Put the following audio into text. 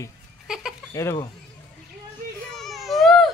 ये देखो।